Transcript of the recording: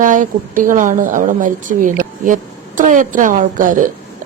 കുട്ടികളാണ് അവിടെ മരിച്ചു വീഴുന്നത്. എത്ര എത്ര ആൾക്കാർ.